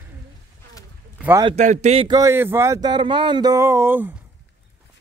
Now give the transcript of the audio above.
Falta el Tico y falta Armando.